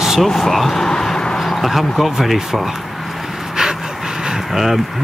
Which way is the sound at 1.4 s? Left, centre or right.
Centre.